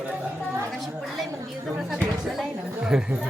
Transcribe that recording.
मगाशी पडलंय, मग दीर्घ प्रसाद घेतलेला आहे ना.